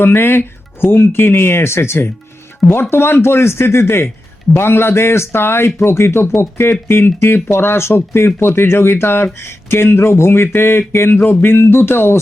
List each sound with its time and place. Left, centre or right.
0.0 s speech: left